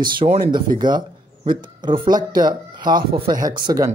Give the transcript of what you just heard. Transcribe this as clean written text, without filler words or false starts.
Is shown in the figure with reflector half of a hexagon.